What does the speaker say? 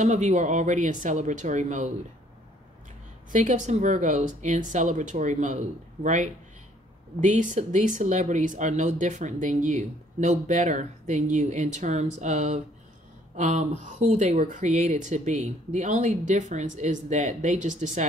Some of you are already in celebratory mode. Think of some Virgos in celebratory mode, right? These celebrities are no different than you, no better than you in terms of who they were created to be. The only difference is that they just decided